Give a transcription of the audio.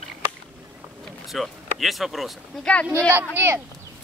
Все, есть вопросы? Никак нет. Никак нет.